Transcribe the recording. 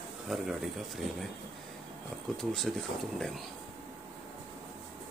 हर गाड़ी का फ्रेम है। आपको दूर से दिखा दूँ डेमो।